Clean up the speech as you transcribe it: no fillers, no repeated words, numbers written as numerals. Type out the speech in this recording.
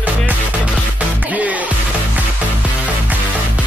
Yeah.